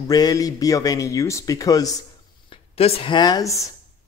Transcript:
Really be of any use because this has